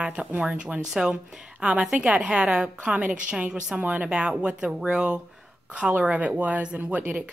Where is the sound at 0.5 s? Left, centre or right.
Right.